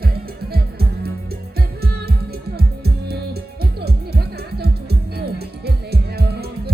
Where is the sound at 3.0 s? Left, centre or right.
Right.